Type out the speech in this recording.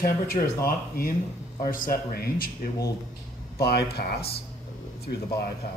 Temperature is not in our set range, it will bypass through the bypass.